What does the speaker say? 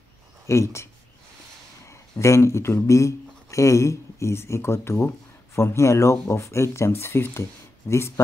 8. Then it will be A is equal to, from here log of 8 times 50, this